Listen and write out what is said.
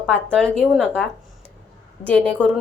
पातळ घेऊ नका, जेणेकरून.